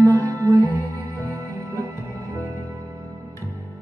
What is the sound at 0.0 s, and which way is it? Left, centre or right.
Music, left.